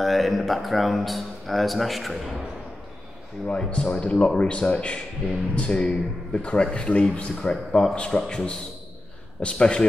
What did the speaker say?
In the background as an ash tree. Right, so I did a lot of research into the correct leaves, the correct bark structures, especially.